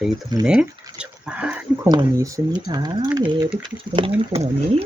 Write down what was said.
저희 동네 조그만 공원이 있습니다. 네, 이렇게 조그만 공원이.